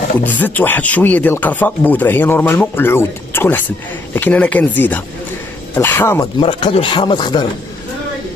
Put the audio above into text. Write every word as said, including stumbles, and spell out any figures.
وزدت واحد شوية ديال القرفه بودره، هي normalement العود تكون أحسن، لكن أنا كنزيدها. الحامض مرقد والحامض خضر.